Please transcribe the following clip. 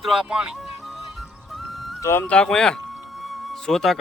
મિત્રો, આ પાણી. તો આમ તાકો યા સોતા.